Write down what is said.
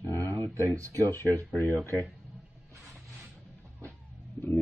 I would think Skillshare's pretty okay.